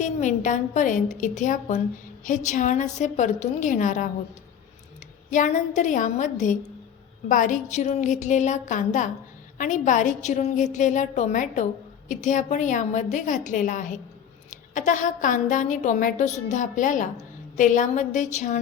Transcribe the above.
3 मिनिटांपर्यंत इथे आपण हे छान असे परतून घेणार आहोत. यानंतर यामध्ये बारीक चिरून घेतलेला कांदा आणि बारीक चिरून घेतलेला टोमॅटो इथे आपण यामध्ये घातलेला आहे. आता हा कांदा आणि टोमॅटोसुद्धा आपल्याला तेलामध्ये छान.